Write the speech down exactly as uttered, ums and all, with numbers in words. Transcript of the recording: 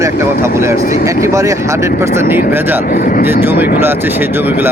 একটা কথা বলে আসছি, একেবারে হান্ড্রেড পার্সেন্ট নির্ভেজাল যে জমিগুলো আছে সেই জমিগুলো।